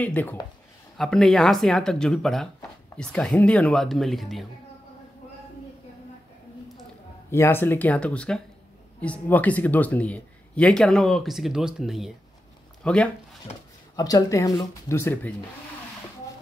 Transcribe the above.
देखो, आपने यहाँ से यहाँ तक जो भी पढ़ा इसका हिंदी अनुवाद में लिख दिया हूँ। यहाँ से लेके यहाँ तक उसका वह किसी के दोस्त नहीं है, यही कहना वह किसी के दोस्त नहीं है। हो गया। अब चलते हैं हम लोग दूसरे पेज में।